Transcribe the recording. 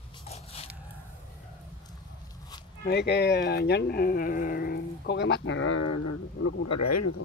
Mấy cái nhánh có cái mắt này nó cũng ra rễ nữa.